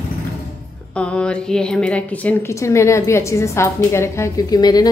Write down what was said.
और ये है मेरा किचन। किचन मैंने अभी अच्छे से साफ़ नहीं कर रखा है क्योंकि मेरे ना